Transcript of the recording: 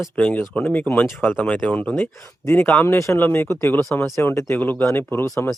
Spraying చేసుకోండి, మీకు మంచి ఫలితం అయితే ఉంటుంది. దీని కాంబినేషన్లో మీకు తెగులు సమస్య ఉంటే తెగులుకు కానీ, పురుగు సమస్య.